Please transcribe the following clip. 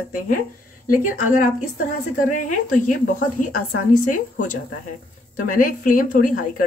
सकते हैं, लेकिन अगर आप इस तरह से कर रहे हैं तो ये बहुत ही आसानी से हो जाता है। तो मैंने फ्लेम थोड़ी हाई कर